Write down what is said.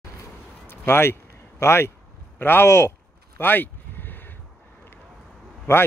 Vai, vai, bravo, vai. Vai.